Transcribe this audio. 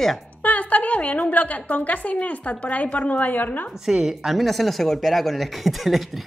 Ah, estaría bien, un blog con Casey Neistat por ahí por Nueva York, ¿no? Sí, al menos él no se golpeará con el skate eléctrico.